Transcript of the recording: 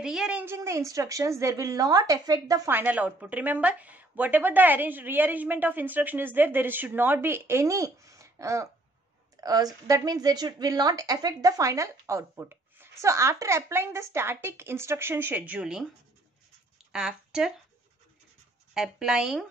Rearranging the instructions, there will not affect the final output. Remember, whatever the rearrangement of instruction is there, there should not be any, that means there will not affect the final output. So after applying the static instruction scheduling, after applying